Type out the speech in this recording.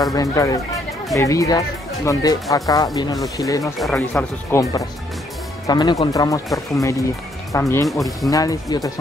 Venta de bebidas, donde acá vienen los chilenos a realizar sus compras. También encontramos perfumería, también originales y otras.